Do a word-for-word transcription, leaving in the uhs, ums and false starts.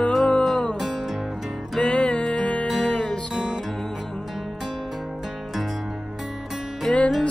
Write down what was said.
Leskin. En.